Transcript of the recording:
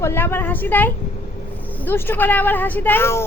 করলে আবার হাসি দেয়, দুষ্টু করে আবার হাসি দেয়।